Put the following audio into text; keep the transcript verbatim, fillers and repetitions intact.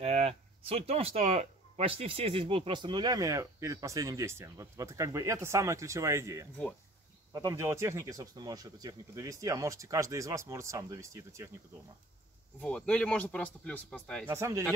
Э, суть в том, что почти все здесь будут просто нулями перед последним действием. Вот, вот как бы это самая ключевая идея. Вот. Потом дело техники, собственно, можешь эту технику довести, а можете, каждый из вас может сам довести эту технику дома. Вот. Ну или можно просто плюсы поставить. На самом деле,